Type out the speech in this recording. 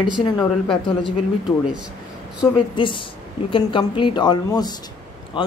Medicine and oral pathology will be 2 days. So with this you can complete almost all.